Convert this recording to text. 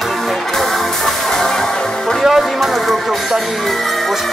とりあえず今の状況、2人押し。